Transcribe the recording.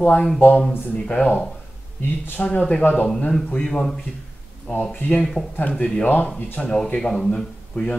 Flying bombs니까요. 2천여 대가 넘는 V1 비행 폭탄들이요. 2천여 개가 넘는 V1.